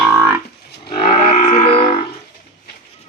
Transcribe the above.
আর ছিল।